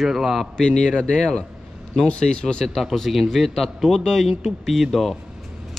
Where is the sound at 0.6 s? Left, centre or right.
Centre.